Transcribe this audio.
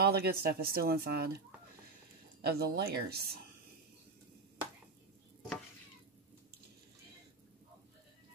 All the good stuff is still inside of the layers.